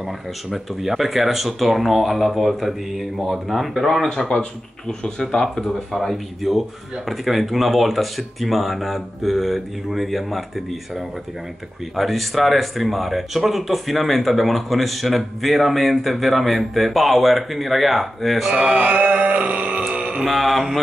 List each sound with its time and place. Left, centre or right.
0.5 s speech: centre
4.3 s speech: left
6.0 s speech: centre
18.8 s music: right
19.9 s music: right
20.2 s speech: centre